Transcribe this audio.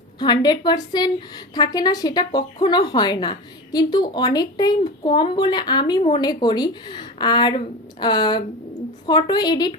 100% থাকে না সেটা কখনো হয় না, কিন্তু অনেকটাই কম বলে আমি মনে করি। আর ফটো এডিট।